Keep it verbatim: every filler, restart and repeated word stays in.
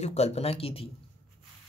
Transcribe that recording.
जो कल्पना की थी।